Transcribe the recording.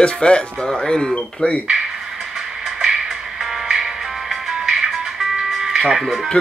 That's facts, dog. I ain't even gonna play. Chopping up the